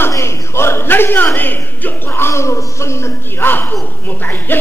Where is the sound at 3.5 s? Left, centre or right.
Left.